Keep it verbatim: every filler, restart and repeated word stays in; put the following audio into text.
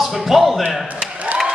For Paul there.